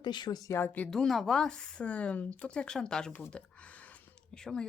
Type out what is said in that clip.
Щось, я піду на вас. Тут як шантаж буде. Що ми